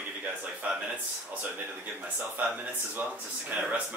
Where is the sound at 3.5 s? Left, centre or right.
Centre.